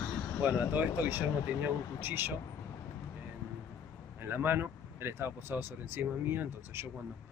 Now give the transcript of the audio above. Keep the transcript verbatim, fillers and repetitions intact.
Bueno, a todo esto Guillermo tenía un cuchillo en, en la mano, él estaba posado sobre encima mío, entonces yo cuando